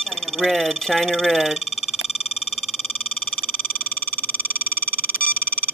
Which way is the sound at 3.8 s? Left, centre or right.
Left.